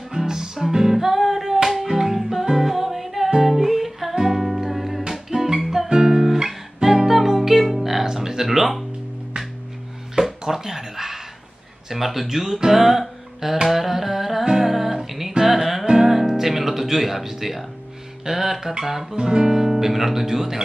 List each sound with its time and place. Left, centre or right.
0.1 s music: centre
5.3 s music: centre
8.0 s music: centre
10.4 s a sound: centre
11.9 s speech: centre
12.7 s music: centre
16.0 s guitar: centre
18.2 s speech: centre
19.2 s guitar: right
19.6 s speech: centre